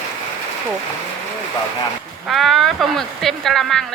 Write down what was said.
โอ้ โอ้ย บ่าวงาม ปลาหมึกเต็มกะละมัง